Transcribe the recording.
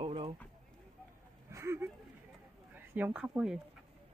Đâu. Giống khóc quá vậy.